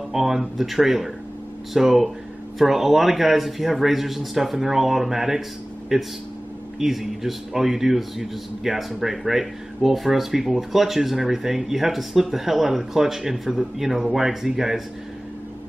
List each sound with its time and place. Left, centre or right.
0.1 s a man's voice: centre